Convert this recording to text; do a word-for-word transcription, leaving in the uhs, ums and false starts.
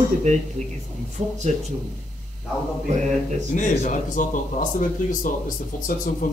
Weltkrieg ist die Fortsetzung. Äh, des, Nee, der hat gesagt, der, der Erste Weltkrieg ist, der, ist die Fortsetzung vom